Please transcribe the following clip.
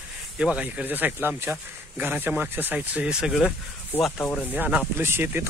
हे बघा, इकडच्या साईडला आमच्या घराच्या मागच्या साईडचं हे सगळं वातावरण आहे आणि आपलं शेत आहे.